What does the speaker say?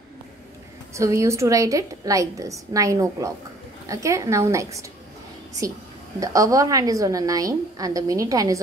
So we used to write it like this, 9 o'clock. Okay, now next. See, the hour hand is on a 9 and the minute hand is